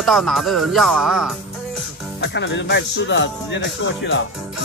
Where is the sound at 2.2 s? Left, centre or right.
Left.